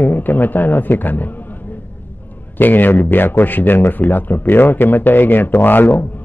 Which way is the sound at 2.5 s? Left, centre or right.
Left.